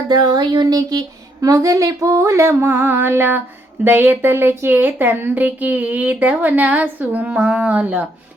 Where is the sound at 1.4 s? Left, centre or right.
Right.